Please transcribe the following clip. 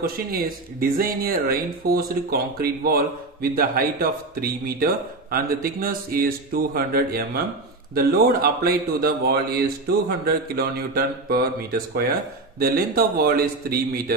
Question is, design a reinforced concrete wall with the height of 3 meter and the thickness is 200 mm. The load applied to the wall is 200 kilonewton per meter square. The length of wall is 3 meter.